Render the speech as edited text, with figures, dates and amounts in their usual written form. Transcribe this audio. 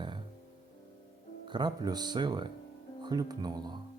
Краплю сили хлюпнуло.